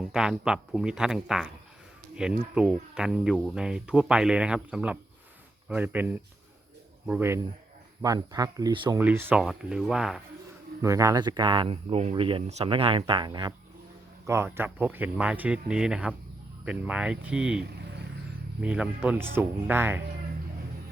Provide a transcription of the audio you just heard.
การปรับภูมิทัศน์ต่างๆ เห็นปลูกกันอยู่ในทั่วไปเลยนะครับสำหรับ ไม่ว่าจะเป็น บริเวณบ้านพักรีสอร์ทหรือว่า หน่วยงานราชการโรงเรียนสำนักงานต่างๆนะครับ ก็จะพบเห็นไม้ชนิดนี้นะครับ เป็นไม้ที่ มีลำต้นสูงได้